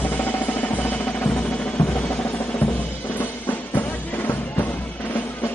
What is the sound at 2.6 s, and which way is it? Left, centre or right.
Drum, left.